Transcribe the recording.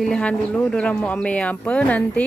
Pilihan dulu, dorang mau ambil yang apa nanti.